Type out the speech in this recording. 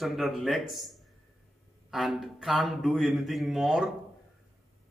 Extended legs and can't do anything more.